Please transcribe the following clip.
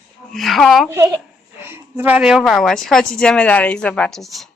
No, zwariowałaś. Chodź, idziemy dalej zobaczyć.